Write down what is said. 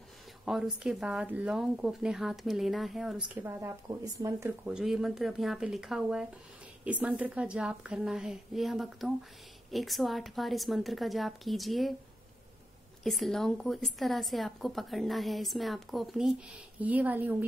और उसके बाद लौंग को अपने हाथ में लेना है और उसके बाद आपको इस मंत्र को, जो ये मंत्र अब यहाँ पे लिखा हुआ है, इस मंत्र का जाप करना है। जी हाँ भक्तों, 108 बार इस मंत्र का जाप कीजिए। इस लौंग को इस तरह से आपको पकड़ना है, इसमें आपको अपनी ये वाली उंगली।